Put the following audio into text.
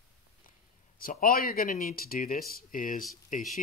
So all you're going to need to do this is a sheet